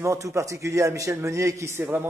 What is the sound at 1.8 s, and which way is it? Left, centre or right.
Speech, right.